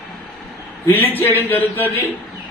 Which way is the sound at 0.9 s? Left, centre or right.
Left.